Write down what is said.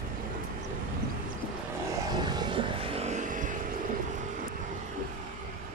(no speech)